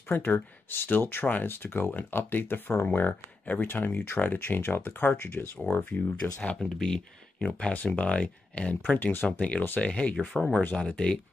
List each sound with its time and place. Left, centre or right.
0.1 s speech: left
6.2 s speech: centre
7.7 s speech: left